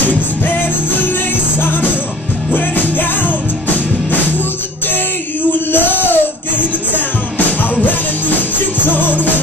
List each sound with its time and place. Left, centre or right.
1.6 s music: left
5.5 s music: left